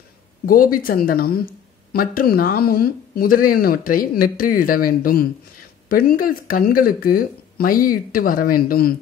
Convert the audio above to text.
கோபிச்சந்தனம் மற்றும் நாமம் முதலியனவற்றை நெற்றியிட வேண்டும். பெண்கள் கண்களுக்கு மையிட்டு வர வேண்டும்.